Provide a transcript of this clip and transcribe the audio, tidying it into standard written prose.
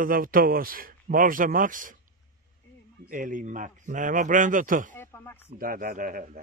Da to vozi. Možda Max? Eli Max. Nema brenda to. E pa Max. Da.